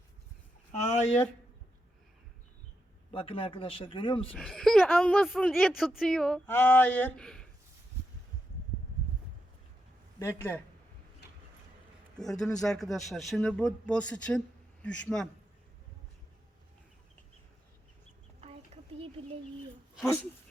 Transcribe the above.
Hayır. Bakın arkadaşlar, görüyor musunuz? Almasın diye tutuyor. Hayır. Bekle. Gördünüz arkadaşlar. Şimdi bu boss için düşman. Ayakkabıyı bile yiyor. Boss.